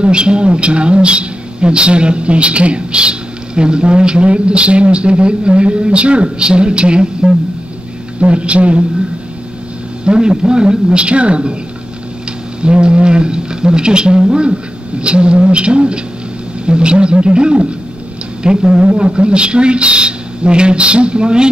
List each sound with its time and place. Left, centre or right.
0.0 s speech: right
10.0 s speech: centre
12.6 s speech: centre